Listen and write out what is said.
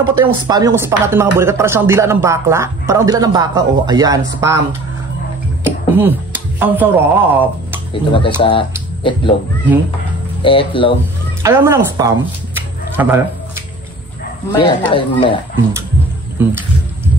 Po tayong spam, yung spam natin mga burikat, para siyang dila ng bakla. Parang dila ng baka, oh. Ayan, spam. Ang sarap. Dito ba tayo sa itlog? Hmm? Itlog. Alam mo ng spam? Ano? Sige, try mamaya.